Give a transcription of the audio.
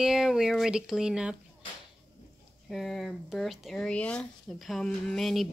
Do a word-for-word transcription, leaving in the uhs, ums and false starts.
Here we already clean up her birth area. Look how many.